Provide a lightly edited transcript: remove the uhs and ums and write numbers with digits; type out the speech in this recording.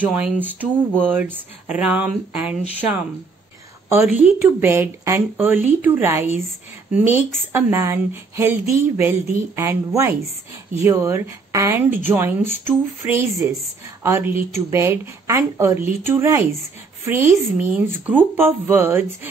Joins two words, Ram and Sham. Early to bed and early to rise makes a man healthy, wealthy and wise. Here, and joins two phrases, early to bed and early to rise. Phrase means group of words.